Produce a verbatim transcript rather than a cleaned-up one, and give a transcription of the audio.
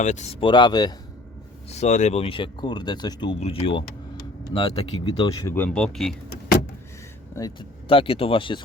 Nawet sporawy. Sorry, bo mi się kurde coś tu ubrudziło. Nawet taki dość głęboki. No i to, takie to właśnie.